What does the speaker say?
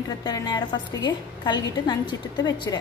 ನೇರ ಫಸ್ಟಿಗೆ ಕಲ್ಗಿಟ್ಟು ನಂಚಿಟ್ಟು ಬೆಚ್ಚಿರೆ.